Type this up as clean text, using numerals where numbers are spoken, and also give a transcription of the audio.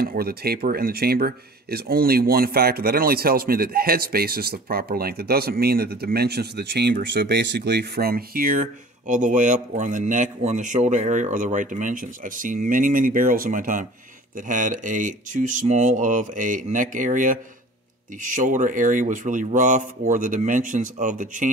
Or the taper in the chamber is only one factor. That only tells me that the headspace is the proper length. It doesn't mean that the dimensions of the chamber, so basically from here all the way up or on the neck or on the shoulder area, are the right dimensions. I've seen many, many barrels in my time that had a too small of a neck area, the shoulder area was really rough, or the dimensions of the chamber.